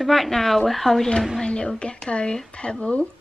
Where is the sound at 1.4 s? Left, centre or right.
Left.